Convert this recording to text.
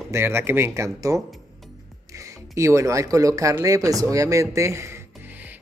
De verdad que me encantó. Y bueno, al colocarle, pues obviamente